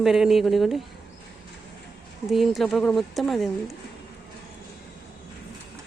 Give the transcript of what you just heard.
పెరగనీయకుండా దీంట్లో కూడా మొత్తం అదే ఉంది.